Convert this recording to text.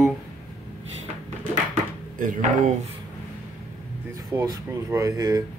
Is remove these four screws right here.